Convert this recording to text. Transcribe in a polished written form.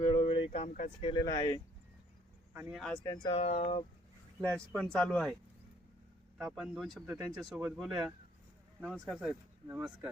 वेळोवेळी कामकाज केलेलं आहे आणि आज त्यांचा फ्लॅश पण चालू आहे. तर आपण दोन शब्द त्यांच्यासोबत बोलूया. नमस्कार साहेब. नमस्कार.